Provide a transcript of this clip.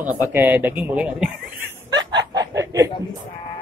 Nggak pakai daging boleh nggak sih? Nggak bisa.